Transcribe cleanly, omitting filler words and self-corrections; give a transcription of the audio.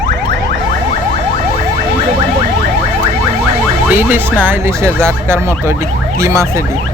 ইলিশ না, ইলিশের জাটকার মতো। এটি কি মাছ এটি?